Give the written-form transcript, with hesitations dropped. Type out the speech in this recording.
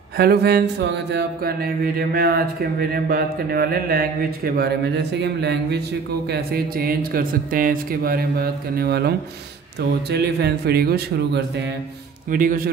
Hello friends, स्वागत है आपका नए वीडियो में। आज के वीडियो में बात करने वाले हैं लैंग्वेज के बारे में, जैसे कि हम लैंग्वेज को कैसे चेंज कर सकते हैं इसके बारे में बात करने वाला हूं। तो चलिए फ्रेंड्स, वीडियो को शुरू करते हैं। वीडियो को शुरू।